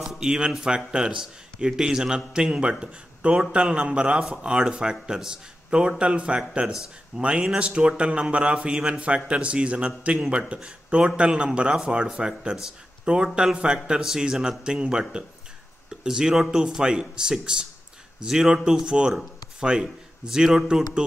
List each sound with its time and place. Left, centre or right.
0.2 s a man's voice: centre